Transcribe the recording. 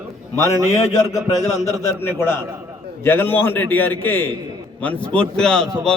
మన నియోజకవర్గ ప్రజలందరి తరఫున కూడా జగన్మోహన్ రెడ్డి గారికి మనస్ఫూర్తిగా.